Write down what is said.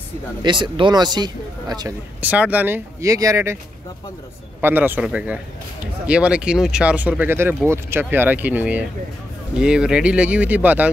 इस दोनों 80। अच्छा जी, 60 दाने। ये क्या रेट है? 1500 रुपये का। ये वाले कीनू 400 रुपये के दे रहे, बहुत अच्छा प्यारा कीनू है। ये रेडी लगी हुई थी बादाम।